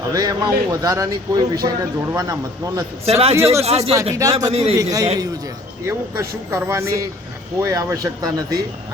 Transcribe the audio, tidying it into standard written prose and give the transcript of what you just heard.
હવે એમાં હું વધારાની કોઈ વિષયને જોડવાના મતનો નથી. સાહેબ, આ જે ઘટના બની રહી છે સાહેબ, રહ્યું છે. એવું કશું કરવાની કોઈ આવશ્યકતા નથી.